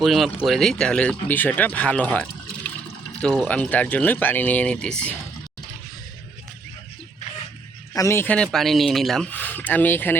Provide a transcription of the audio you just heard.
পরিমাপ করে দিই, তাহলে বিষয়টা ভালো হয়। তো আমি তার জন্যই পানি নিয়ে নিতেছি। আমি এখানে পানি নিয়ে নিলাম। আমি এখানে।